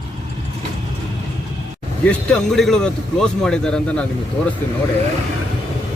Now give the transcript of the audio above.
ಎಷ್ಟು ಅಂಗಡಿಗಳು ಇವತ್ತು ಕ್ಲೋಸ್ ಮಾಡಿದ್ದಾರೆ ಅಂತ ನಾನು ನಿಮಗೆ ತೋರಿಸ್ತೀನಿ ನೋಡಿ.